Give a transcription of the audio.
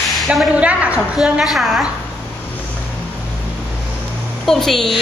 เรามาดูด้านหลังของเครื่องนะคะ ปุ่มสี